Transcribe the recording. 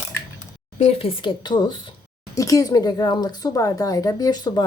1 fiske tuz, 200 miligramlık su bardağıyla 1 su